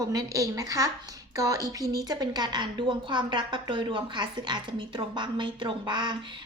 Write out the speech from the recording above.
มนั่นเองนะคะ ก็ EP นี้จะเป็นการอ่านดวงความรักแบบโดยรวมค่ะ ซึ่งอาจจะมีตรงบ้างไม่ตรงบ้าง